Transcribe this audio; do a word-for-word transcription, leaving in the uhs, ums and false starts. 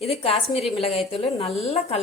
இது காஷ்மீரி மிளகாய்த்தூள் நல்லா கலர்.